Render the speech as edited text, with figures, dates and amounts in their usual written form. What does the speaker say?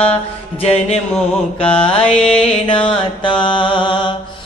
जन्मों का ये नाता।